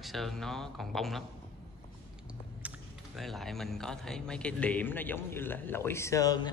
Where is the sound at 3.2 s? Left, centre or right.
Centre.